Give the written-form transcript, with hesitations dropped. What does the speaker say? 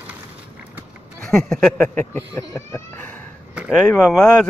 ¡Ey, mamá!